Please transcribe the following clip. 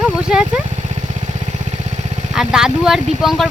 বসে আছে। আর দাদু আর দীপঙ্কর।